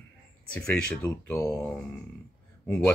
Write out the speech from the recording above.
Si fece tutto un